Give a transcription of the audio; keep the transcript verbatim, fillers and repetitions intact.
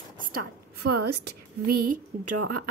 Start. First we draw a